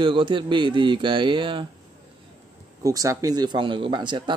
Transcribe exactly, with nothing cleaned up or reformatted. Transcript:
Chưa có thiết bị thì cái cục sạc pin dự phòng này của bạn sẽ tắt.